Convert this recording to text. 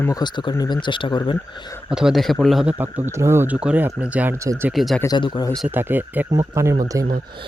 মুখস্থ করে নেবেন, চেষ্টা করবেন, অথবা দেখে পড়লে হবে। পাক পবিত্র হয়ে অজু করে আপনি যাকে জাদু করা হয়েছে তাকে এক মুখ পানির মধ্যেই।